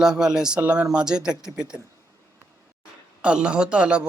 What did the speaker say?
আলাইহি সাল্লামের মাঝে দেখতে পেতেন। আল্লাহ তাআলা।